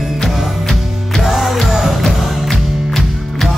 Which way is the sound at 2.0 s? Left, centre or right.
Centre.